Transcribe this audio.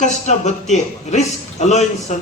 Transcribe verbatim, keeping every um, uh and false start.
ಸಂಕಷ್ಟ ಭತ್ಯೆ, risk allowance.